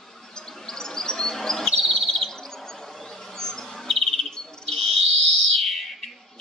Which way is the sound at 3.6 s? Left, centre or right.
Centre.